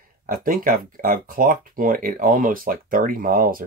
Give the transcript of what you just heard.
I think I've clocked one at almost like 30 miles or